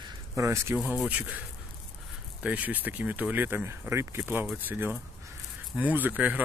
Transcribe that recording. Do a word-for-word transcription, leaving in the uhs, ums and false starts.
Райский уголочек. Да еще и с такими туалетами. Рыбки плавают, все дела. Музыка играет.